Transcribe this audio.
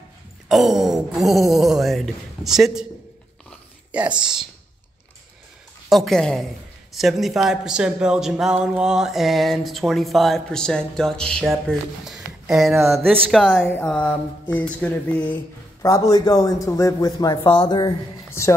Oh, good. Sit. Yes. Okay. 75% Belgian Malinois and 25% Dutch Shepherd. And this guy is going to be probably going to live with my father. So.